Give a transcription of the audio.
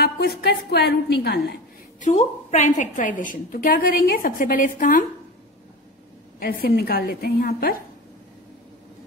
आपको इसका square root निकालना है through prime factorisation. तो क्या करेंगे, सबसे पहले इसका हम एलसीएम निकाल लेते हैं। यहाँ पर।